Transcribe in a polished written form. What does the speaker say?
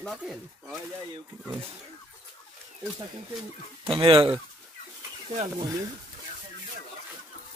Lá dele. Olha aí, o que Esse aqui não tem. Tá meio. Tem alguma mesmo?